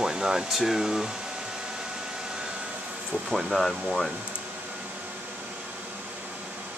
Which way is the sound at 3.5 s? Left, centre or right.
Centre.